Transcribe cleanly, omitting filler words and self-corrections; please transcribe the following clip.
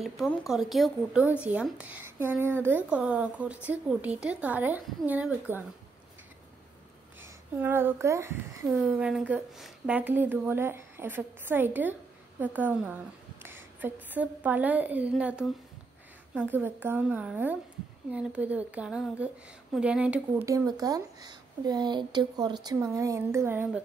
വലിപ്പം കുറയ്ക്കുകയോ കൂട്ടുകയോ ചെയ്യാം. ഞാനത് കുറച്ച് കൂട്ടിയിട്ട് താഴെ ഇങ്ങനെ വെക്കുകയാണ്. നിങ്ങളതൊക്കെ വേണമെങ്കിൽ ബാക്കിൽ ഇതുപോലെ എഫക്ട്സായിട്ട് വെക്കാവുന്നതാണ്. എഫക്ട്സ് പല ഇതിന്റെ അകത്തും നമുക്ക് വെക്കാവുന്നതാണ്. ഞാനിപ്പോൾ ഇത് വെക്കുകയാണ്. നമുക്ക് മുഴുവനായിട്ട് കൂട്ടിയും വെക്കാം, മുഴുവനായിട്ട് കുറച്ചും, അങ്ങനെ എന്ത് വേണമെങ്കിലും വെക്കാം.